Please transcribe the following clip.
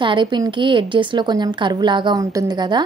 శారీ పిన్కి ఎడ్జెస్లో కొంచెం కర్వ్ లాగా ఉంటుంది కదా.